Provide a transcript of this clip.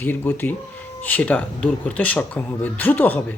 ধীর গতি সেটা দূর করতে সক্ষম হবে, দ্রুত হবে।